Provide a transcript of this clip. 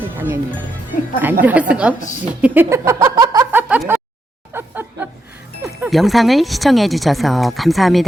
당연히. 안 좋아할 수가 없지. 영상을 시청해 주셔서 감사합니다.